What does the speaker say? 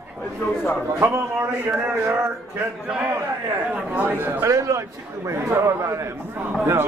Come on, Marty, you're nearly there, kid. Come on. I don't like chicken wings. Sorry about them. No.